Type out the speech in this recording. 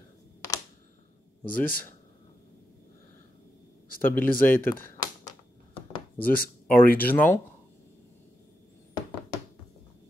This stabilized, this original.